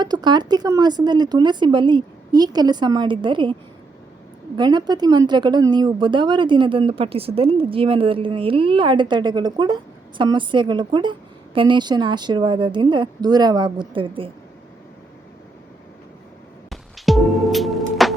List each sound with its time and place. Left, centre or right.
0.0 s speech: centre
4.5 s speech: centre
16.6 s music: centre